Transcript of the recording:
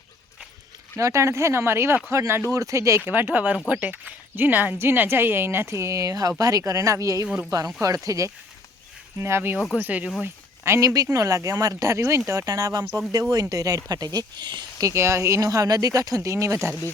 ને અટાણે થાય ને અમારે એવા ખડના દૂર થઈ જાય કે વાઢવા વાળું ઘટે. જીના જીના જઈએ એનાથી હાવ ભારી કરે ને આવીએ એવું રૂપારું ખડ થઈ જાય ને આવી ઓઘોસર્યું હોય. આની બીક ન લાગે. અમારે ધારી હોય ને તો અટાણે આવામાં પગ દેવું હોય ને તો એ રાઈડ ફાટે જાય કે એનું હાવ નદી કાંઠો ને તો એની વધારે બીક.